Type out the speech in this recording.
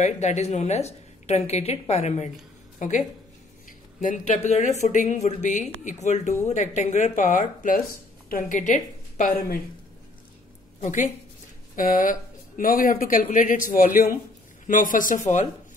That is known as truncated pyramid. Okay, then trapezoidal footing would be equal to rectangular part plus truncated pyramid. Okay, now we have to calculate its volume. Now first of all,